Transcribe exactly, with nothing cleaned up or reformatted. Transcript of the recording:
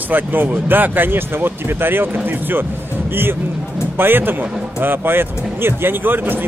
Прислать новую. Да, конечно, вот тебе тарелка, ты все. И поэтому, поэтому, нет, я не говорю то, что